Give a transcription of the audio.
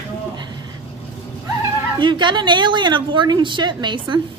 You've got an alien aboarding ship, Mason.